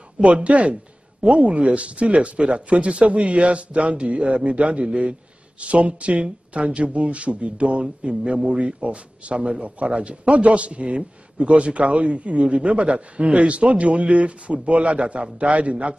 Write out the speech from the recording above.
But then, one will still expect that 27 years down the lane, something tangible should be done in memory of Samuel Okwaraji. Not just him, because you remember that he's not the only footballer that have died in